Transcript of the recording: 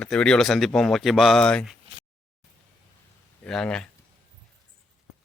அடுத்த வீடியோவில் சந்திப்போம். ஓகே, பாய். இதாங்க.